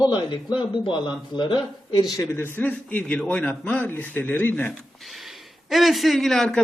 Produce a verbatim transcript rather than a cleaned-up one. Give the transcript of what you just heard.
Kolaylıkla bu bağlantılara erişebilirsiniz ilgili oynatma listelerine. Evet sevgili arkadaşlar.